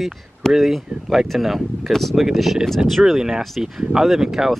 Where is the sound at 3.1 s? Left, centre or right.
Centre.